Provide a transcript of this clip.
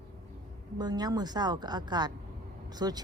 เบิ่งยามมื้อเช้าก็อากาศสด